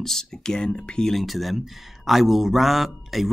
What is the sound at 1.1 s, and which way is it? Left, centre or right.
Speech, centre.